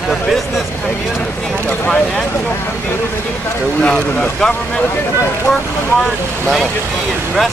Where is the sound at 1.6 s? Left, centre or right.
Centre.